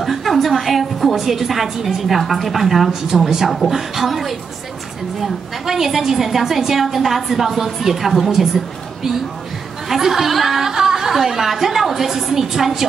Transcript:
那我们这款 Air Cool 系列就是它的机能性非常棒，可以帮你达到集中的效果。好，那我也升级成这样，难怪你也升级成这样。所以你现在要跟大家自曝说自己的 cup 目前是 B 还是 B 吗？对吗？但我觉得其实你穿久。